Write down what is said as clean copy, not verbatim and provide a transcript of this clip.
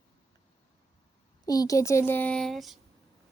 İyi geceler.